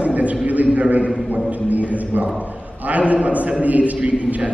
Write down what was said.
That's really very important to me as well. I live on 78th Street in Chatham.